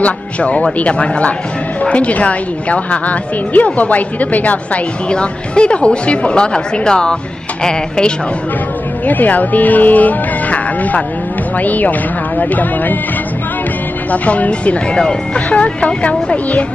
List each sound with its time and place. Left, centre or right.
0.0 s a woman's voice: left
9.0 s speech: left
14.1 s a woman's voice: left